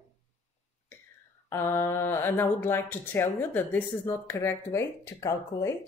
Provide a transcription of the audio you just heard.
And I would like to tell you that this is not correct way to calculate.